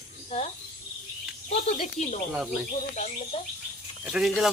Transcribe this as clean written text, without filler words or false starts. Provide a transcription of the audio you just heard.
হ্যাঁ, কত দেখি নো লাভ নাই। গরুটা। একটা কিনছিলাম।